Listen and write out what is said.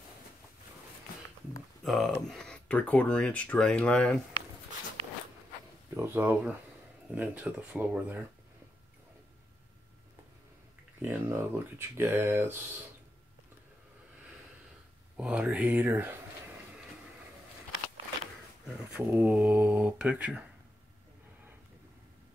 3/4 inch drain line goes over and into the floor there. Again, look at your gas, water heater, full picture.